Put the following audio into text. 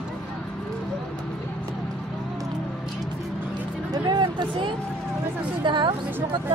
Baby, want to see? Want to see the house? Look at the